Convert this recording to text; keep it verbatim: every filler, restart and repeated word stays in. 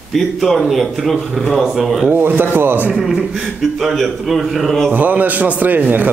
Питание трехразовое. О, это класс. Питание трехразовое. Главное, что настроение.